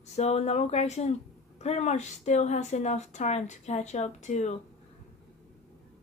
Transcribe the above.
So Noah Gragson pretty much still has enough time to catch up to.